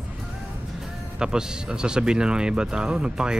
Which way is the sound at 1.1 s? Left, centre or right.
Centre.